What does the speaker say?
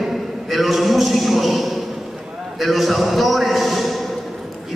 De los músicos, de los autores.